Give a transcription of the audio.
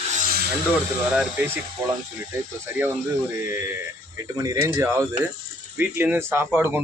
Friend ஒருத்தர் வராரு, பேசிட்டு போகலான்னு சொல்லிட்டு. இப்போ சரியாக வந்து ஒரு 8 மணி ரேஞ்சு ஆகுது. வீட்லேருந்து சாப்பாடு கொண்டு.